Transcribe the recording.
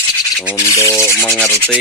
Untuk mengerti.